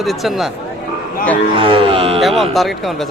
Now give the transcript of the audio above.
দিচ্ছেন না? কেমন টার্গেট, কেমন বেচা?